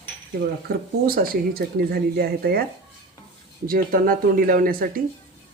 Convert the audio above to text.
हे बघा, खरपूस अशी ही चटणी झालेली आहे तयार जेवताना तोंडी लावण्यासाठी.